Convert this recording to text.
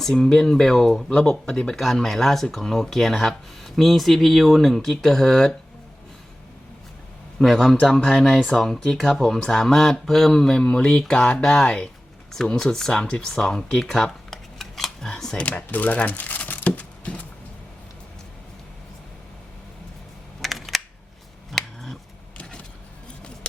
Symbian Belle ระบบปฏิบัติการใหม่ล่าสุดของโนเกียนะครับ มี CPU 1 GHz หน่วยความจำภายใน2 GB ครับผมสามารถเพิ่ม Memory Card ได้สูงสุด 32 GB ครับ ใส่แบตดูแล้วกัน